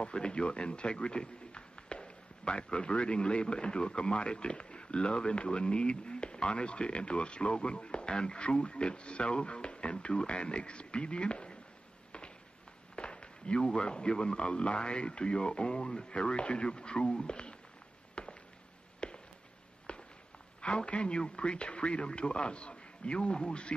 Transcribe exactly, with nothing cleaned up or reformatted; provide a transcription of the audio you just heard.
Forfeited your integrity by perverting labor into a commodity, love into a need, honesty into a slogan, and truth itself into an expedient? You have given a lie to your own heritage of truths. How can you preach freedom to us, you who see